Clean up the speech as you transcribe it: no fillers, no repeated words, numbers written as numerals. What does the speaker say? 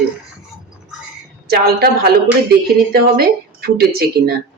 চালটা ভালো করে দেখে নিতে হবে ফুটেছে কিনা।